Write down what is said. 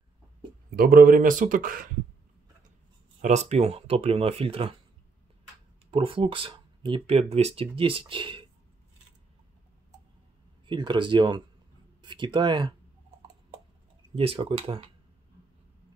Доброе время суток. Распил топливного фильтра Purflux EP210. Фильтр сделан в Китае. Есть какой-то.